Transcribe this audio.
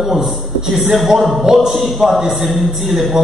Uns, ci se vor boci toate semințiile.